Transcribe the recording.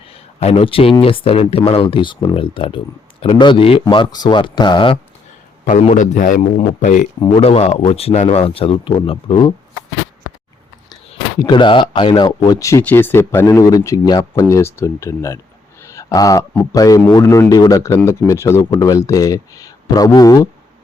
ఆయన వచ్చి ఏం చేస్తాడంటే మనల్ని తీసుకుని వెళ్తాడు. రెండోది మార్కు సువార్త 13 అధ్యాయము 33వ వచనాన్ని మనం చదువుతూ ఉన్నప్పుడు ఇక్కడ ఆయన వచ్చి చేసే పనిని గురించి జ్ఞాపకం చేస్తుంటున్నాడు. ఆ 33 నుండి కూడా క్రిందకి మీరు చదువుకుంటూ వెళ్తే ప్రభు.